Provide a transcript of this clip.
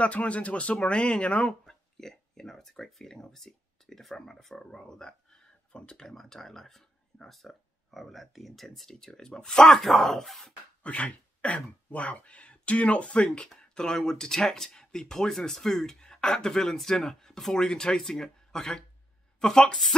That turns into a submarine, you know? Yeah, you know, it's a great feeling, obviously, to be the front runner for a role that I've wanted to play my entire life, you know, so I will add the intensity to it as well. Fuck off! Okay, M, wow. Do you not think that I would detect the poisonous food at the villain's dinner before even tasting it? Okay? For fuck's